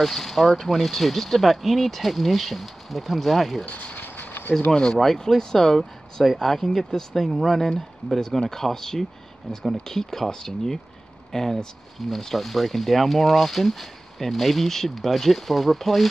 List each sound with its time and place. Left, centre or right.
0.0 s speech: centre
3.6 s speech: left
3.9 s a sound: left
4.5 s speech: left
4.9 s speech: centre